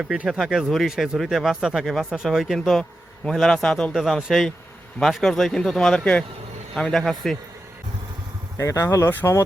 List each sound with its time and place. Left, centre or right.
0.0 s speech: centre
8.5 s speech: left